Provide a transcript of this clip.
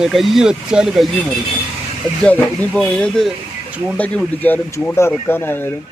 കൈ വെച്ചാൽ കൈ മുറിയും. അജ്ജാതെ ഇനിയിപ്പോൾ ഏത് ചൂണ്ടയ്ക്ക് പിടിച്ചാലും ചൂണ്ട ഇറക്കാനായാലും.